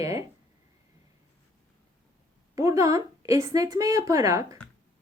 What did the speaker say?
Buradan esnetme yaparak.